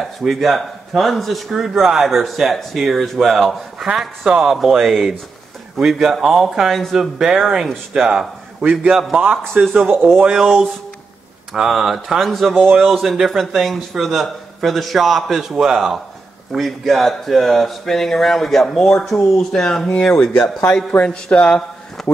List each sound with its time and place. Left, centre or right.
0.0 s a man's voice: centre
8.5 s a man's voice: right
10.2 s a man's voice: centre
22.0 s speech: centre